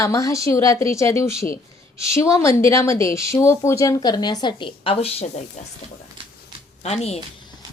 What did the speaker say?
महाशिवरात्रीच्या दिवशी शिवमंदिरामध्ये शिवपूजन करण्यासाठी अवश्य जायचं असतं बघा. आणि